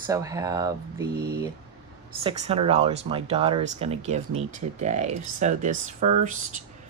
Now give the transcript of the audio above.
Also have the $600 my daughter is going to give me today. So this first